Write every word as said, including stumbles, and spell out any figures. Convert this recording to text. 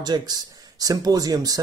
Projects, symposiums,